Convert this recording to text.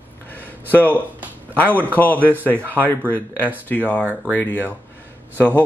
So I would call this a hybrid SDR radio. So